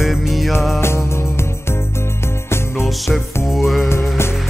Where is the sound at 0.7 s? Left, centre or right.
Left.